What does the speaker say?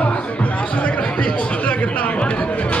Jeszcze zagramy, jeszcze zagramy.